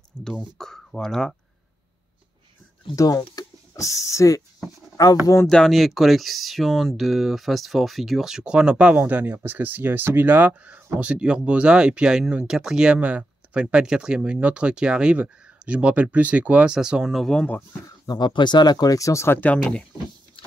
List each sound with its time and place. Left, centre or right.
0.2 s speech: centre
3.0 s speech: left
5.5 s speech: centre
18.0 s speech: left
19.4 s speech: centre